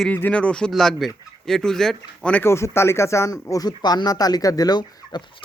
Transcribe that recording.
30 দিনের ওষুধ লাগবে A to Z। অনেকে ওষুধ তালিকা চান, ওষুধ পান না তালিকা দিলেও।